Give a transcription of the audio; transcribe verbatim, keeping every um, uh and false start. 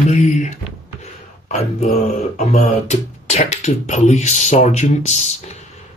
Me. I'm the I'm a detective police sergeant.